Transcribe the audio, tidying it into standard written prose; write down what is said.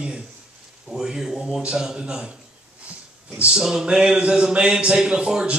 Again. We'll hear it one more time tonight. For the Son of Man is as a man taken a far journey.